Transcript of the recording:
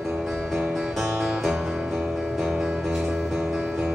(no speech)